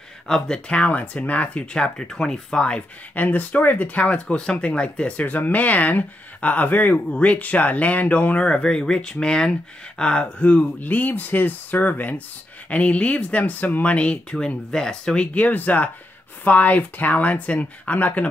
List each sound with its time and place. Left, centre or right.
0.3 s speech: centre
3.2 s speech: left; by 10.2 s centre
10.4 s speech: left
14.3 s speech: centre
15.3 s speech: left